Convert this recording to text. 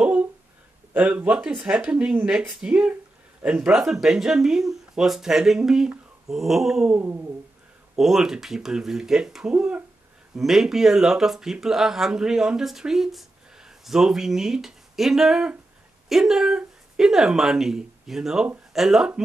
Know what is happening next year? And Brother Benjamin was telling me, oh, all the people will get poor. Maybe a lot of people are hungry on the streets. So we need inner, inner, inner money, a lot.